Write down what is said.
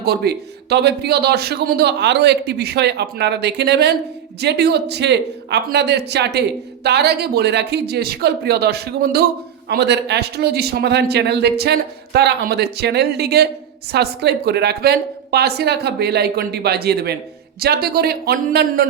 করবে। তবে প্রিয় দর্শক বন্ধু, আরও একটি বিষয় আপনারা দেখে নেবেন, যেটি হচ্ছে আপনাদের চার্টে। তার আগে বলে রাখি, যে সকল প্রিয় দর্শক বন্ধু আমাদের অ্যাস্ট্রোলজি সমাধান চ্যানেল দেখছেন, তারা আমাদের চ্যানেলটিকে সাবস্ক্রাইব করে রাখবেন, পাশে রাখা বেল আইকনটি বাজিয়ে দেবেন, যাতে করে অন্যান্য।